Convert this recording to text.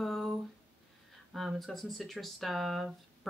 It's got some citrus stuff.